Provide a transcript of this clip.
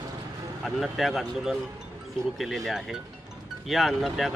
अन्नत्याग आंदोलन सुरू केलेले आहे. या अन्नत्याग